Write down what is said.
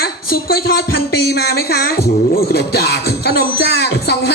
ซุปกล้วยทอดพันปีมาไหมคะ โอ้โหขนมจาก ขนมจากสอง